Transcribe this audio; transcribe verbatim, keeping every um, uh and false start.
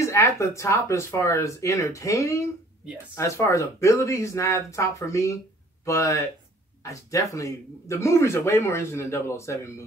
He's at the top as far as entertaining. Yes. As far as ability, he's not at the top for me. But I definitely, the movies are way more interesting than double oh seven movies.